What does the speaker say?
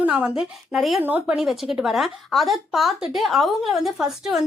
நான் வந்து நிறைய நோட் பண்ணி வச்சுக்கிட்டு வரேன். அதை பார்த்துட்டு அவங்கள வந்து ஃபர்ஸ்ட் வந்து.